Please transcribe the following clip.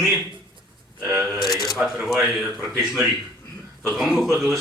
Яка триває практично рік. Тобто ми виходили.